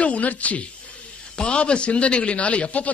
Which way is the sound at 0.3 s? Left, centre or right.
Left.